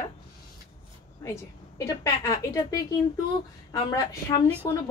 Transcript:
এই যে এটাতে কিন্তু আমরা সামনে কোনো